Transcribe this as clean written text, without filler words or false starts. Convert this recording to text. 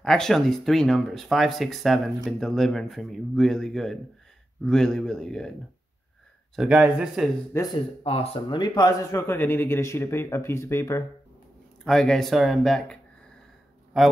Actually, on these three numbers, 5, 6, 7 has been delivering for me really good. Really, really good. So guys, this is awesome. Let me pause this real quick. I need to get a sheet of paper, a piece of paper. All right, guys, sorry, I'm back. All right,